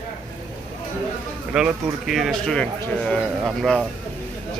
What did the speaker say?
এটা হলো তুর্কি রেস্টুরেন্ট। আমরা।